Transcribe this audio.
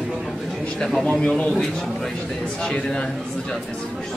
İşte hamam yolu olduğu için burası işte Eskişehir'in en hızlı caddesiymiş.